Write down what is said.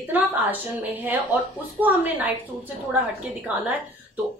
इतना फैशन में है और उसको हमने नाइट सूट से थोड़ा हटके दिखाना है, तो।